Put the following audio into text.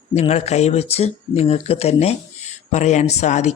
നിങ്ങൾ കൈവച്ച് നിങ്ങൾക്ക് തന്നെ പറയാൻ സാധിക്കും.